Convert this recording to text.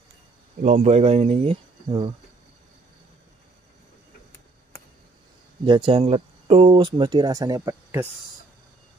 Lomboke kaya ngene iki. Yo. Jajang letus mesti rasanya pedes.